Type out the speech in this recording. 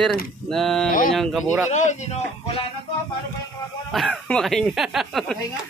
Na ganyang kaburak. Hindi no, wala na to. Paano ba yung makakuha ng Makahinga. Makahinga?